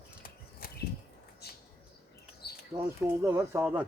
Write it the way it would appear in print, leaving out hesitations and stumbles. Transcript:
Şu an solda var, sağdan.